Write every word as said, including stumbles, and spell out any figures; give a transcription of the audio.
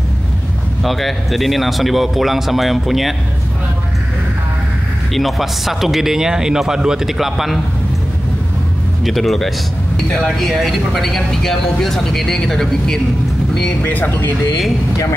Oke, jadi ini langsung dibawa pulang sama yang punya Innova satu G D-nya, Innova dua titik delapan. Gitu dulu guys. Detail lagi ya, ini perbandingan tiga mobil satu G D yang kita udah bikin. Ini B satu G D yang